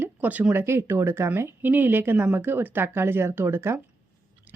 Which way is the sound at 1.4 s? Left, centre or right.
Right.